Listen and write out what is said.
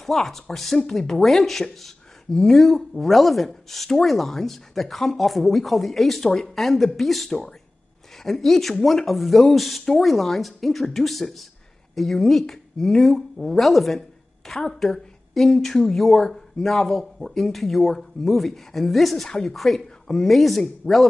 Plots are simply branches, new relevant storylines that come off of what we call the A story and the B story. And each one of those storylines introduces a unique, new, relevant character into your novel or into your movie. And this is how you create amazing, relevant